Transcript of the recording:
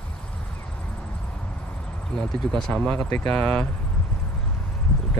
Nanti juga sama ketika udah.